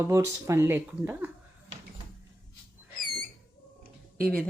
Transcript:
Cupboards పని లేకుండా ఈ విధంగా.